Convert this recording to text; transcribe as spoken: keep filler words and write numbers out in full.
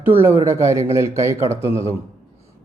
മറ്റുള്ളവരുടെ കാര്യങ്ങളിൽ കൈ കടത്തുന്നതും.